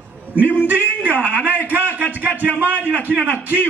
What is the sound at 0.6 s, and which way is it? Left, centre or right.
Speech, right.